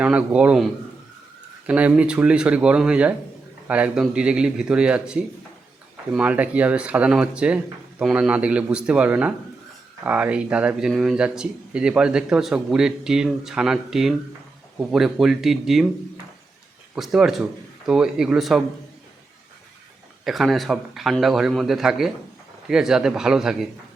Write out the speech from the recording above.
কেননা গরম, কেন এমনি ছুটলেই শরীর গরম হয়ে যায়। আর একদম ডিরেক্টলি ভিতরে যাচ্ছি, এই মালটা কীভাবে সাজানো হচ্ছে তোমরা না দেখলে বুঝতে পারবে না। আর এই দাদার পিছনে পিছনে যাচ্ছি। এই যে পাশে দেখতে পাচ্ছ গুড়ের টিন, ছানার টিন, উপরে পোলট্রির ডিম, বুঝতে পারছো তো? এগুলো সব এখানে সব ঠান্ডা ঘরের মধ্যে থাকে, ঠিক আছে, যাতে ভালো থাকে।